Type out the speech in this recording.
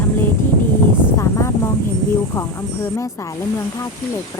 ทำเลที่ดีสามารถมองเห็นวิวของอำเภอแม่สายและเมืองท่าขี้เหล็ก